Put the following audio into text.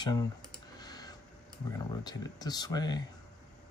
We're going to rotate it this way.